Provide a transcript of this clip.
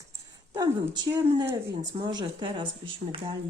Tam był ciemny, więc może teraz byśmy dali.